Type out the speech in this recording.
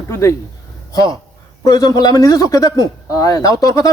একটু দেখি। হ, প্রয়োজন হলে আমি নিজে চোখে দেখবো। আয়েন। তাও তোর কথা।